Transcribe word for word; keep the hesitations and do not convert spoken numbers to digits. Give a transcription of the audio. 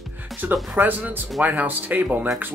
to the president's White House table next week.